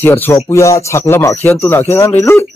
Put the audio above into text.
Thiar chhuahpuia chhak lamah khian tunah khian an ri luih.